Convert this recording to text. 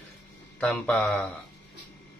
Tanpa.